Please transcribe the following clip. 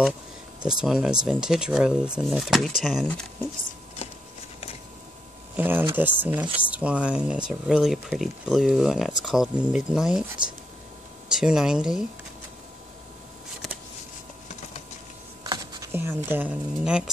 This one is Vintage Rose in the 310. Oops. And this next one is a really pretty blue, and it's called Midnight, 290. And then next